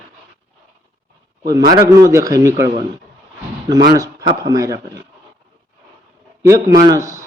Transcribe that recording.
કોઈ માર્ગ ન દેખાય નીકળવાનો અને માણસ ફાફા માર્યા કરે. એક માણસ.